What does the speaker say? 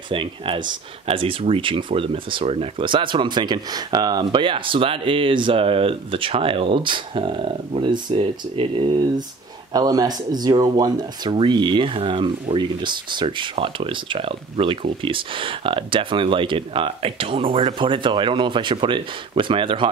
Thing as he's reaching for the Mythosaur necklace. That's what I'm thinking. But yeah, so that is the child. What is it? It is LMS 013, or you can just search Hot Toys the Child. Really cool piece. Definitely like it. I don't know where to put it though. I don't know if I should put it with my other Hot